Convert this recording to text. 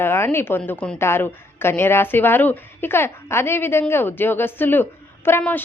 పొందుకుంటారు కన్యరాశి వారు. ఇక అదేవిధంగా ఉద్యోగస్తులు ప్రమోషన్.